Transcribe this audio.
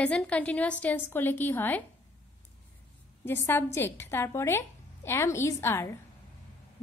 Present continuous tense করলে কি হয় যে সাবজেক্ট, তারপরে অ্যাম, is, R.